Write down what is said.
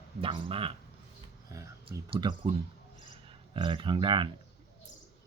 ดังมาก มีพุทธคุณ ทางด้าน